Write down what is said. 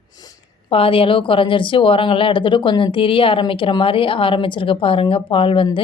பாதி அளவு குறைஞ்சிருச்சு. ஓரங்கள்லாம் எடுத்துகிட்டு கொஞ்சம் திரிய ஆரம்பிக்கிற மாதிரி ஆரம்பிச்சிருக்கு பாருங்கள் பால் வந்து.